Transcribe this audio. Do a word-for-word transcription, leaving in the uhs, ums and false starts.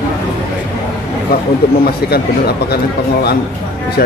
Pak, untuk memastikan benar apakah pengelolaan bisa.